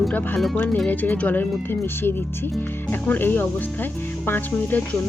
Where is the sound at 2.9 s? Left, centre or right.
Left.